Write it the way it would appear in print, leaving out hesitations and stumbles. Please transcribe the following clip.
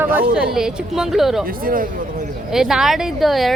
ಅಷ್ಟರಲ್ಲಿ ಚಿಕ್ಕಮಗಳೂರು. ಎಷ್ಟು ದಿನ ಆಯ್ತು ತಗೊಂಡಿದ್ದೀರಾ? ನಾಡಿದ್ದು.